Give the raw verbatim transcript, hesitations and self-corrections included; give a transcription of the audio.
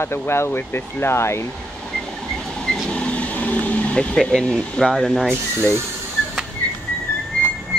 Rather well with this line. They fit in rather nicely.